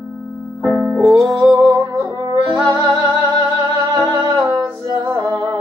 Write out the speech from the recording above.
On the horizon.